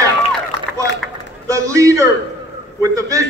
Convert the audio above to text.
But the leader with the vision.